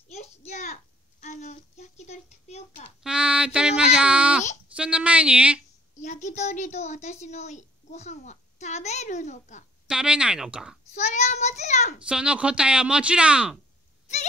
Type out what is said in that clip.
よし、じゃあ、焼き鳥食べようか。はい、食べましょう。その前に焼き鳥と私のご飯は食べるのか。食べないのか。それはもちろん。その答えはもちろん。次。